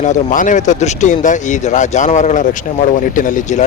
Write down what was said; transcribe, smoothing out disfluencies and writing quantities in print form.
ಏನಾದರೂ ಮಾನವೀಯತೆ ದೃಷ್ಟಿಯಿಂದ ಈ ಜಾನುವಾರುಗಳನ್ನ ರಕ್ಷಣೆ ಮಾಡುವ ನಿಟ್ಟಿನಲ್ಲಿ ಜಿಲ್ಲಾ.